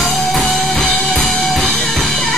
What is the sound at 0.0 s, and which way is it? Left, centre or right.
Music, centre.